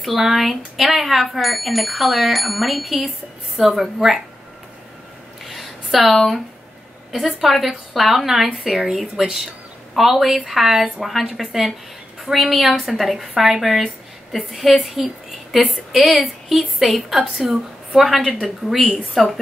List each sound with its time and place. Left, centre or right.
0.0 s speech: centre
5.4 s a sound: centre
7.1 s a woman's voice: centre
17.2 s a woman's voice: centre
17.9 s a woman's voice: centre
19.2 s speech: centre